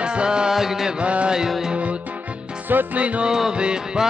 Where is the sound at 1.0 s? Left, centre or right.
Right.